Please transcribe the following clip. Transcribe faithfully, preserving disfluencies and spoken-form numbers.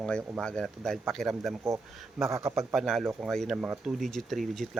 Ngayong umaga na to dahil pakiramdam ko makakapagpanalo ko ngayon ng mga two digit, three digit.